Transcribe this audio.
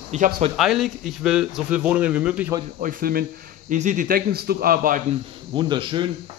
Ich habe es heute eilig, ich will so viele Wohnungen wie möglich heute euch filmen. Ihr seht die Deckenstuckarbeiten, wunderschön.